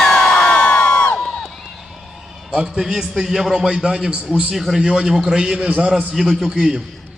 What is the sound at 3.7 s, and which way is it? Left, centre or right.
Speech, centre.